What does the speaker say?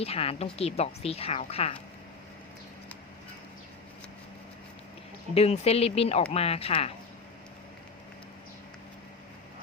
ฐานตรงกลีบดอกสีขาวค่ะ ดึงเส้นริบบิ้นออกมาค่ะ